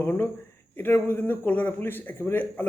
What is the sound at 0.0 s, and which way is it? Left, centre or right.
A man's voice, left.